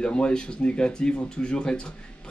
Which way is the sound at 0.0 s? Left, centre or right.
Left.